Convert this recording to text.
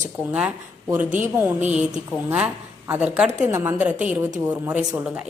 வச்சுக்கோங்க. ஒரு தீபம் ஒன்று ஏற்றிக்கோங்க. அதற்கடுத்து இந்த மந்திரத்தை 21 முறை சொல்லுங்கள்.